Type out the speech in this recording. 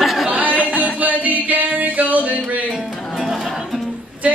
Buys a 20-karat golden ring.